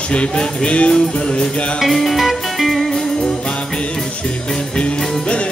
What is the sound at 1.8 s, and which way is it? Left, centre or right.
Music, centre.